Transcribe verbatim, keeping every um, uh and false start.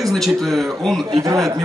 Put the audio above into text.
Значит, он играет.